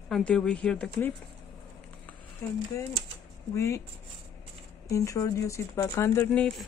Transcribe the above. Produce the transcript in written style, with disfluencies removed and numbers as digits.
Until we hear the clip, and then we introduce it back underneath.